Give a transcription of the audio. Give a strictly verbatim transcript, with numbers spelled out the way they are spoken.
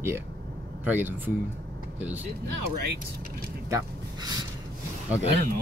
Yeah. Probably get some food. Cause Now, right? Yeah. Okay. I don't know.